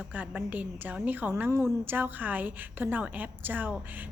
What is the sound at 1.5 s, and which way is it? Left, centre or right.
A woman's voice, right.